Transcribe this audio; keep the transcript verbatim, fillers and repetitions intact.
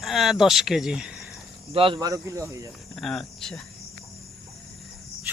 দশ কেজি। দশ বারো কিলো হয়ে যাবে। আচ্ছা।